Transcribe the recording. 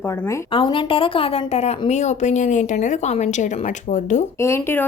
పోవడమే. అవునంటారా కాదంటారా? మీ ఒపీనియన్ ఏంటనేది కామెంట్ చేయడం మర్చిపోవద్దు. ఏంటి?